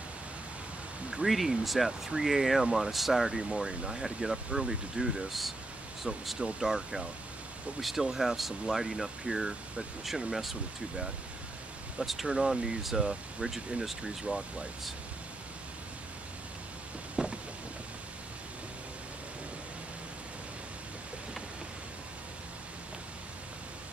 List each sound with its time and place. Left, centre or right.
1.1 s speech: centre
6.1 s speech: centre
17.2 s vehicle: centre